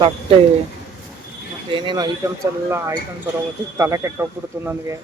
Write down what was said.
ತಟ್ಟೆ ಮತ್ತು ಏನೇನೋ ಐಟಮ್ಸ್ ಎಲ್ಲ ಆಯ್ಕೊಂಡು ಬರೋ ಹೊತ್ತಿಗೆ ತಲೆ ಕೆಟ್ಟೋಗ್ಬಿಡ್ತು ನನಗೆ.